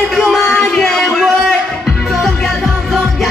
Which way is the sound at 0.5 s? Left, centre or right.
Centre.